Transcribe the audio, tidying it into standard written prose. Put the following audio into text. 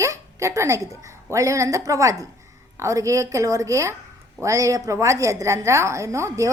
ಕೆಟ್ಟವನಾಗಿದ್ದ. ಒಳ್ಳೆಯವನಂದ್ರೆ ಪ್ರವಾದಿ. ಅವರಿಗೆ ಕೆಲವರಿಗೆ ಒಳ್ಳೆಯ ಪ್ರವಾದಿ ಆದ್ರೆ ಏನು.